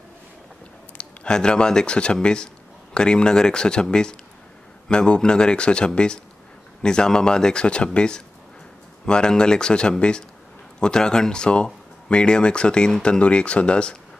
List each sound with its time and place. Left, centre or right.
0.9 s speech: centre